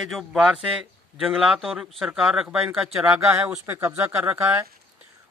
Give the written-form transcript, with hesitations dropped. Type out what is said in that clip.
जो बाहर से जंगलात और सरकार रकबा इनका चरागा है उस पर कब्जा कर रखा है।